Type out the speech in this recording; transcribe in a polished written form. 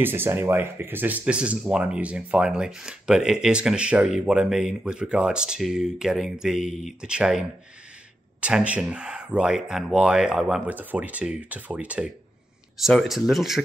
Use this anyway, because this isn't the one I'm using finally, but it is going to show you what I mean with regards to getting the chain tension right and why I went with the 42 to 42. So it's a little tricky.